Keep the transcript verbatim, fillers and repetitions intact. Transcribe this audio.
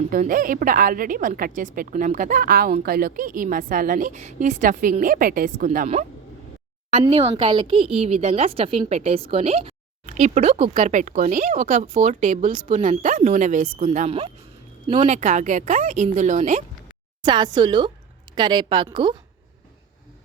ఉంటుంది. ఇప్పుడు ఆల్రెడీ మనం కట్ చేసి పెట్టుకున్నాం కదా, ఆ వంకాయలోకి ఈ మసాలాని, ఈ స్టఫింగ్ని పెట్టేసుకుందాము. అన్ని వంకాయలకి ఈ విధంగా స్టఫింగ్ పెట్టేసుకొని ఇప్పుడు కుక్కర్ పెట్టుకొని ఒక four table spoon అంతా నూనె వేసుకుందాము. నూనె కాగాక ఇందులోనే సాసులు, కరేపాకు.